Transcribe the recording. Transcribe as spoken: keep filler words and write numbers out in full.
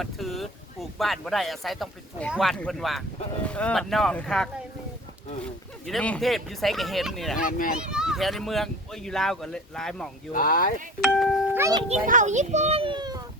ถือปลูกบ้านบ่ได้อาศัยต้องไปปลูกวัดเพิ่นว่า บ้านนอกคัก อยู่ในกรุงเทพอยู่ไสก็เห็นนี่แหละ แม่นแม่น อยู่แถวในเมืองโอ้ยอยู่ลาวก็หลายหม่องอยู่ หลาย อยากกินข้าวญี่ปุ่น.